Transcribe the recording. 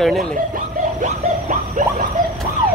Colonel eh.